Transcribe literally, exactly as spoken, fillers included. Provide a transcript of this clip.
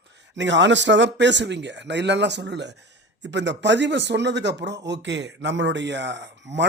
நீங்கள் ஹானஸ்டாக தான் பேசுவீங்க, நான் இல்லைன்னா சொல்லலை. இப்போ இந்த பதிவை சொன்னதுக்கப்புறம் ஓகே, நம்மளுடைய மன.